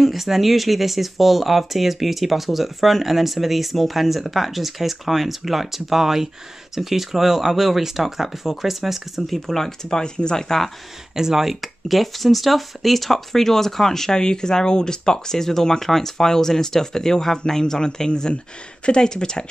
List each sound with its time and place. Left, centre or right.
0.0 s speech: centre
11.1 s speech: centre